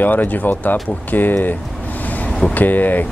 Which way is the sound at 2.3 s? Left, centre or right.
Centre.